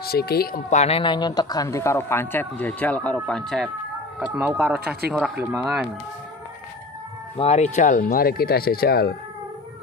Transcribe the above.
Siki empane nang tek ganti karo pancet, jajal karo pancet. Kat mau karo cacing ora gelem mangan. Mari jal, mari kita jajal.